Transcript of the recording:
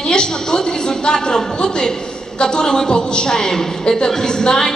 Конечно, тот результат работы, который мы получаем, это признание.